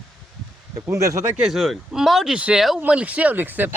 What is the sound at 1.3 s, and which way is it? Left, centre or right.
Speech, centre.